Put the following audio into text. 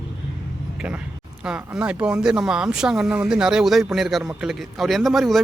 ஓகேண்ணா. அண்ணா, இப்போ வந்து நம்ம ஆம்ஸ்ட்ராங் அண்ணன் வந்து நிறைய உதவி பண்ணியிருக்காரு மக்களுக்கு. அவர் எந்த மாதிரி உதவி?